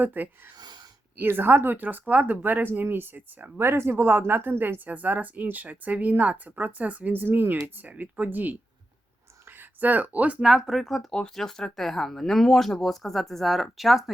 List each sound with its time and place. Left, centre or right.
0.0 s speech: right
3.6 s speech: right
4.9 s speech: right
7.1 s speech: right
9.6 s speech: right
10.4 s speech: centre
11.1 s speech: centre